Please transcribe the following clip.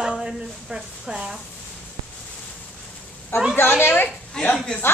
In Brooke's class. Are we done, Eric? Yeah.